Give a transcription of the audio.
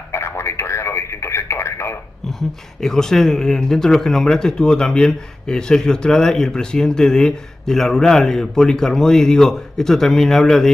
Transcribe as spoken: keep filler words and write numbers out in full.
Para monitorear los distintos sectores, ¿no? Uh-huh. Eh, José, dentro de los que nombraste estuvo también eh, Sergio Estrada y el presidente de, de la Rural, eh, Poli Carmody. Digo, esto también habla de